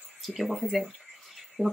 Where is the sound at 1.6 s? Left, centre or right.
Left.